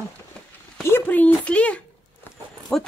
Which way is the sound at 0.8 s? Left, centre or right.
Left.